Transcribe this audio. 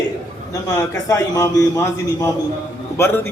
நம்ம கசா இமாமு, மாசின் இமாமு, பர்ரதி.